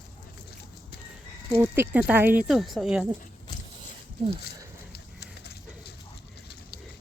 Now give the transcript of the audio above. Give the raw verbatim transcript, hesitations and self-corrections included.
Putik na tayo nito. So, ayan.